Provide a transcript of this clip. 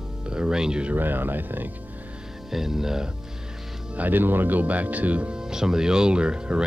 arrangers around, I think. And I didn't want to go back to some of the older